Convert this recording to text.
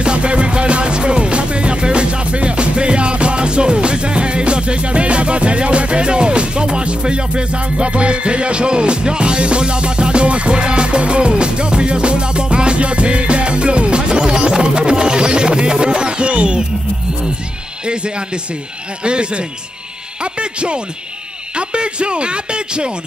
A wrinkle and screw. Come here, fi reach a fear, fi your pass so. Me say, hey, dirty girl, me a go tell you what you do. Go wash for your face and go clean for your shoe. Your eye full of matter, nose full of boo. Your face full of bump and your teeth them blue. And you want come forward when you keep rock a crew. Easy, Andy C. A big things. A big tune. A big tune. A big tune.